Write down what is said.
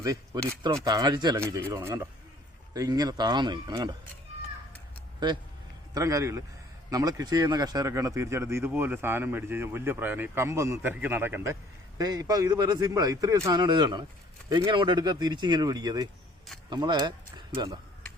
ഒരു ഇത്രയും താഴ്ചയിലങ്ങ് ചെയ്തോണം കണ്ടോ. ഇങ്ങനെ താന്ന് നിൽക്കണം കണ്ടോ. ഇത്രയും കാര്യങ്ങൾ നമ്മൾ കൃഷി ചെയ്യുന്ന കർഷകരൊക്കെ ആണ് തീർച്ചയായിട്ടും ഇതുപോലെ സാധനം മേടിച്ച് കഴിഞ്ഞാൽ വലിയ പ്രയോജനം. ഈ കമ്പൊന്നും തിരക്കി നടക്കണ്ടേ. ഇപ്പം ഇത് വെറും സിമ്പിളാണ്. ഇത്രയും സാധനം ഇത് കണ്ടാണ് ഇങ്ങനെ അങ്ങോട്ട് എടുക്കുക, തിരിച്ചിങ്ങനെ പിടിക്കുക. നമ്മളെ ഇത് കണ്ടോ.